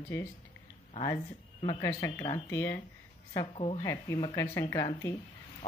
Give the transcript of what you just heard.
आज मकर संक्रांति है, सबको हैप्पी मकर संक्रांति।